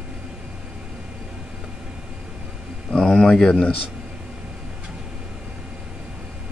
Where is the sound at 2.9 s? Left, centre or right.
Centre.